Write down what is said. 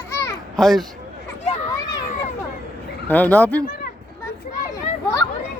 Hayır. Ha, ne yapayım? Bak.